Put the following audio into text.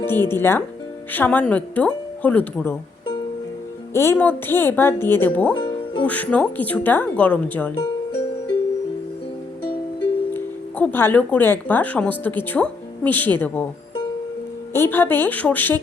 দিয়ে দিলাম সামান্য একটু হলুদ গুঁড়ো। এর মধ্যে এবার দিয়ে দেব উষ্ণ কিছুটা গরম জল। খুব ভালো করে একবার সমস্ত কিছু মিশিয়ে দেব। এইভাবে সর্ষে।